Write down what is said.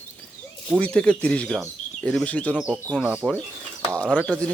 20 থেকে 30 গ্রাম, এর বেশি যেন কখনো না পড়ে। আর আরেকটা জিনিস।